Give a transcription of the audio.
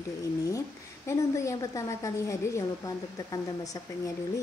Video ini. Dan untuk yang pertama kali hadir, jangan lupa untuk tekan tombol subscribe-nya dulu.